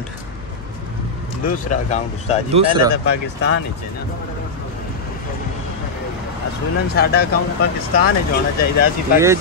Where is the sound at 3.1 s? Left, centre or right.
Left.